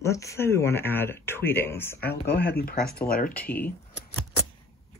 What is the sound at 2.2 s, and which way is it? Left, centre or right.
Speech, left.